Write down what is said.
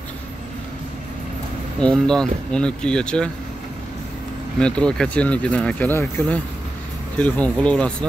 10dan 12 gacha metro Kotelnikidan akalar, ukalar telefon qilaverasizlar.